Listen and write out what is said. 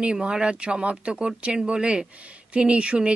মহারাজ সমাপ্ত করছেন বলে তিনি শুনে।